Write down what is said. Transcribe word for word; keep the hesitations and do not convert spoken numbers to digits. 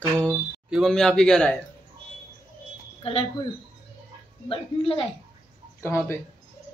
तो क्यों मम्मी, आपकी क्या राय है? कलरफुल बल्ब नहीं लगाए। कहाँ पे?